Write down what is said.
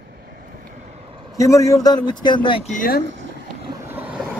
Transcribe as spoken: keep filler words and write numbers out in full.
Temir yo'ldan o'tgandan keyin.